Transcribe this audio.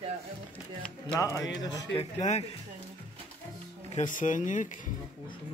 Na, a gyerekeknek. Köszönjük.